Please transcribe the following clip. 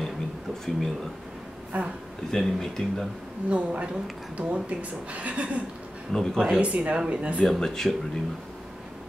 I mean the female. Is there any mating done? No, I don't think so. No, because Or at least you never witnessed. They are matured already.